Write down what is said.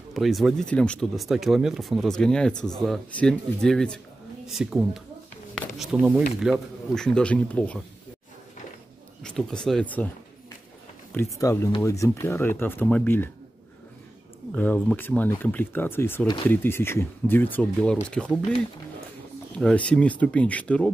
Производителем, что до 100 километров он разгоняется за 7,9 секунд, что, на мой взгляд, очень даже неплохо. Что касается представленного экземпляра, это автомобиль в максимальной комплектации, 43 900 белорусских рублей, 7-ступенчатый робот.